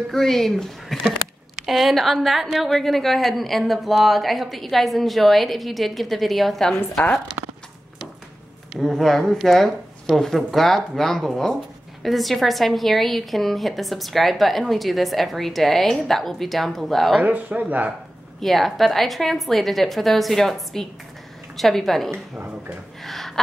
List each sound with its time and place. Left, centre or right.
0.1 s a woman's voice: centre
8.7 s a woman's voice: centre
17.2 s speech: right
18.4 s a woman's voice: centre
23.0 s gasp: centre